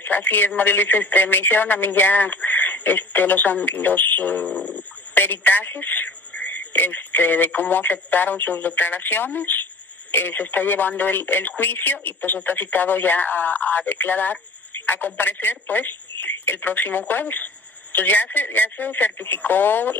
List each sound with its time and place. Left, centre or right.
0.0 s speech: left
5.1 s speech: left